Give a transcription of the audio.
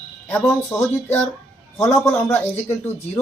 এবং সহযোগিতার ফলাফল আমরা = 0।